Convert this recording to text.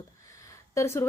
तर सुरुवात.